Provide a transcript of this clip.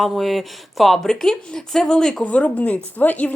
Самої фабрики. Це велике виробництво, і в